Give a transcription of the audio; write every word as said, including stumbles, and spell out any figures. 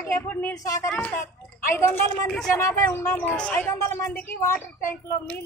ఎప్పుడు నీళ్ళు సహకరిస్తారు? ఐదు వందల మంది జనాభా ఉన్నాము. ఐదు వందల మందికి వాటర్ ట్యాంక్ లో నీళ్ళు.